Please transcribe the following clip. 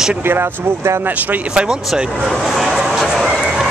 Shouldn't be allowed to walk down that street if they want to.